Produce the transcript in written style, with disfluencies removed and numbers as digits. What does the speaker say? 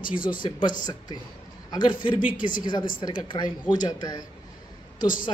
चीज़ों से बच सकते हैं। अगर फिर भी किसी के साथ इस तरह का क्राइम हो जाता है तो।